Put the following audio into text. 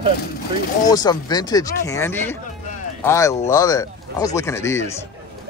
Oh, some vintage candy. I love it. I was looking at these.